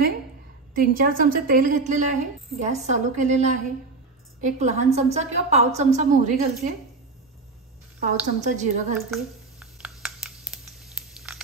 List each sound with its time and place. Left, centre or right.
0.7 s a woman's voice: right
8.4 s a woman's voice: right
9.1 s a sound: centre